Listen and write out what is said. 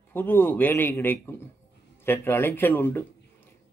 புது வேலை கிடைக்கும். சற்று அலைச்சல் உண்டு.